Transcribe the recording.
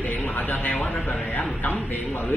Điện mà họ cho theo á rất là rẻ, mình cắm điện vào lưới.